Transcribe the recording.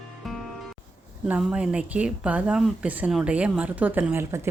நம்ம இன்றைக்கி பாதாம் பிசினுடைய மருத்துவத்தன்மைகளை பற்றி.